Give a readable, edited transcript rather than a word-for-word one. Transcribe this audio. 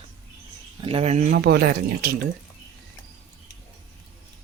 നല്ല വെണ്ണ പോലെ അരഞ്ഞിട്ടുണ്ട്.